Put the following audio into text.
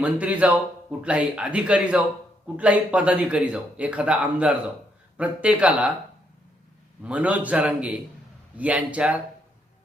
मंत्री जाओ, कुठलाही अधिकारी जाओ, कुठलाही पदाधिकारी जाओ, एखादा आमदार जाओ, प्रत्येकाला मनोज जरांगे यांच्या.